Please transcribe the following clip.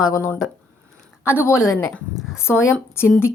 ആകുന്നുണ്ട്. അതുപോലെ തന്നെ സ്വയം.